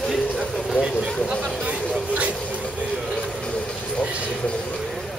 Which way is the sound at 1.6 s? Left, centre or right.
Right.